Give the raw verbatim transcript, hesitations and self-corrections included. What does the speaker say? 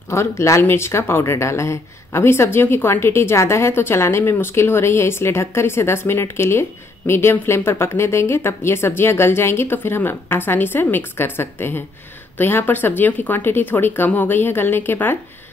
और लाल मिर्च का पाउडर डाला है। अभी सब्जियों की क्वांटिटी ज़्यादा है तो चलाने में मुश्किल हो रही है, इसलिए ढककर इसे दस मिनट के लिए मीडियम फ्लेम पर पकने देंगे। तब ये सब्जियां गल जाएंगी तो फिर हम आसानी से मिक्स कर सकते हैं। तो यहाँ पर सब्जियों की क्वांटिटी थोड़ी कम हो गई है गलने के बाद।